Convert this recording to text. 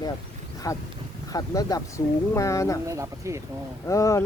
แบบขัดระดับสูงมาน่ะ ระดับประเทศเนาะ เออ